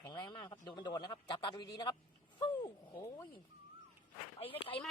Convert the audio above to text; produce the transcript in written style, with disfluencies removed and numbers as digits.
แข็งแรงมากครับ ดูมันโดดนะครับ จับตาดูดีๆนะครับฟู้โอ้ย ไปได้ไกลมาก